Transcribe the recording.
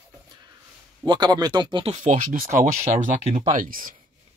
O acabamento é um ponto forte dos Caoa Chery aqui no país.